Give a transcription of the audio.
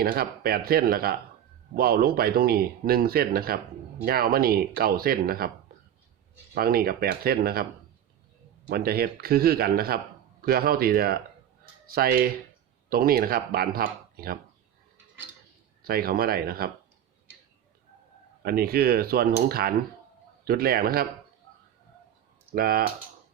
นะครับ8เส้นแล้วก็เว้าลงไปตรงนี้1เส้นนะครับยาวมานี่9เส้นนะครับ ฝั่งนี้กับ8เส้นนะครับ มันจะเฮ็ดคือๆกันนะครับ เพื่อเฮาที่จะ ใส่ตรงนี้นะครับ บานพับนี่ครับ ใส่เข้ามาได้นะครับ อันนี้คือส่วนของฐาน จุดแรกนะครับ และ